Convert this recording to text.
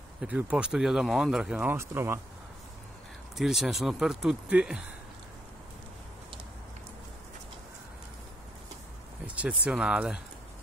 È più il posto di Adamondra che nostro, ma tiri ce ne sono per tutti. Eccezionale.